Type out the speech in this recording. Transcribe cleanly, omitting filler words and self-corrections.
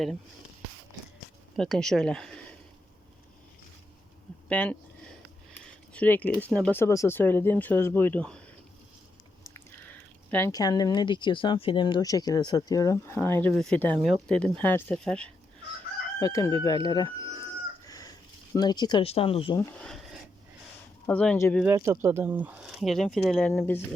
Bakın şöyle. Ben sürekli üstüne basa basa söylediğim söz buydu. Ben kendim ne dikiyorsam fidemi de o şekilde satıyorum. Ayrı bir fidem yok dedim her sefer. Bakın biberlere. Bunlar iki karıştan da uzun. Az önce biber topladığım yerin fidelerini biz